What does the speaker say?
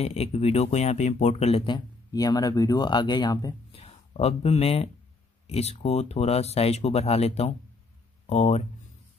एक वीडियो को यहाँ पे इंपोर्ट कर लेते हैं। ये हमारा वीडियो आ गया यहाँ पे। अब मैं इसको थोड़ा साइज को बढ़ा लेता हूँ और।